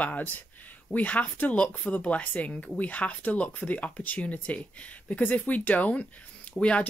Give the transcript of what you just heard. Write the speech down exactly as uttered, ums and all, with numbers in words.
Bad, we have to look for the blessing. We have to look for the opportunity, because if we don't, we are